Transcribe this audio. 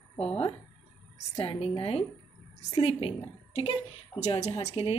और standing line, sleeping line. ठीक है, ज जहाज के लिए।